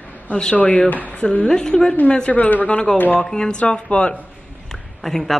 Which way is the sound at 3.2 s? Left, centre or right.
Centre.